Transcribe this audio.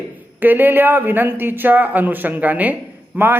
केलेल्या विनंतीच्या अनुषंगाने.